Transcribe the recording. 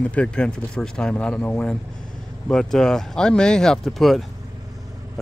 The pig pen for the first time, and I don't know when, but I may have to put a